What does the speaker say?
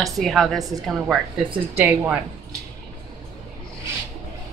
Let's see how this is going to work. This is day one.